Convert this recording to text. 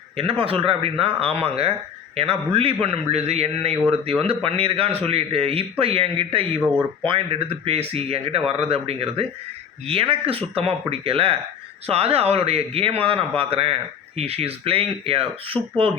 என்னப்பா சொல்கிற அப்படின்னா, ஆமாங்க, ஏன்னா புள்ளி பண்ணும் பொழுது என்னை ஒருத்தி வந்து பண்ணியிருக்கான்னு சொல்லிட்டு இப்போ என்கிட்ட இவ ஒரு பாயிண்ட் எடுத்து பேசி என்கிட்ட வர்றது அப்படிங்கிறது எனக்கு சுத்தமாக பிடிக்கல. ஸோ அது அவளுடைய கேமாக தான் நான் பார்க்குறேன். She is playing a super.